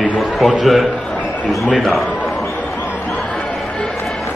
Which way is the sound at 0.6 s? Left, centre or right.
Centre.